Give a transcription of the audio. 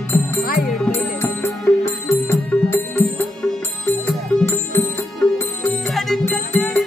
எடுக்க.